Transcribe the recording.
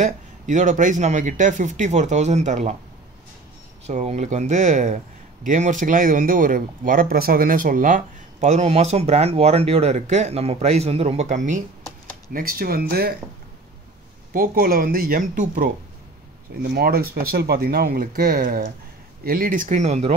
இதோட ப்ரைஸ் நம்மக்கிட்ட 54,000 தரலாம். ஸோ உங்களுக்கு வந்து கேமர்ஸுக்கெலாம் இது வந்து ஒரு வரப்பிரசாதனே சொல்லலாம். 11 மாதம் பிராண்ட் வாரண்டியோடு இருக்குது. நம்ம ப்ரைஸ் வந்து ரொம்ப கம்மி. நெக்ஸ்ட்டு வந்து போக்கோவில் வந்து M2 Pro. இந்த மாடல் ஸ்பெஷல் பார்த்தீங்கன்னா உங்களுக்கு எல்இடி ஸ்க்ரீன் வந்துடும்.